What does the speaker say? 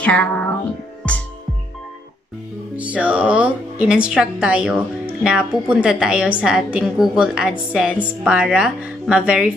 Account. So, in-instruct tayo na pupunta tayo sa ating Google AdSense para ma-verify.